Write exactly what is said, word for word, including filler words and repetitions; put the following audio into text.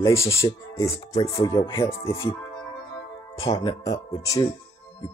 Relationship is great for your health if you partner up with you. You.